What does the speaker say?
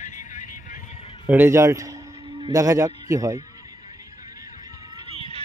Result দেখা যাক কি হয়।